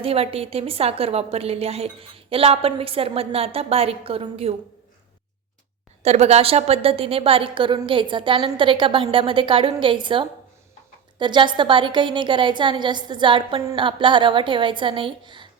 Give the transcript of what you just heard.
अर्धी वाटी इथे मी साखर वापरलेली आहे. याला आपण मिक्सरमधनं आता बारीक करून घेऊ. तर बघा, अशा पद्धतीने बारीक करून घ्यायचा. त्यानंतर एका भांड्यामध्ये काढून घ्यायचं. तर जास्त बारीकही नाही करायचं आणि जास्त जाड पण आपला हरावा ठेवायचा नाही.